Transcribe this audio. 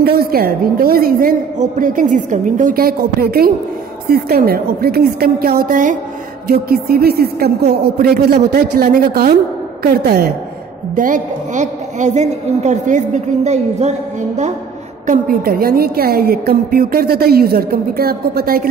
Windows क्या है? Windows is an operating system. Windows क्या है? एक ऑपरेटिंग सिस्टम है। ऑपरेटिंग सिस्टम क्या होता है? जो किसी भी सिस्टम को ऑपरेट मतलब होता है चलाने का काम करता है। That act as an interface between the user and the computer. यानी क्या है ये? कंप्यूटर तथा यूजर। कंप्यूटर आपको पता है कि।